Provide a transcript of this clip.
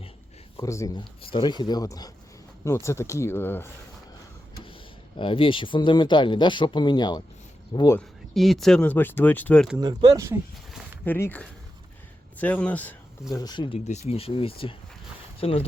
Корзина. В старих іде одна. Ну, це такі вещи фундаментальні, да, що поміняли. Вот. І це в нас, бачите, 24.01 рік. Це в нас, тут даже шильдик десь в іншому місці. Це у нас.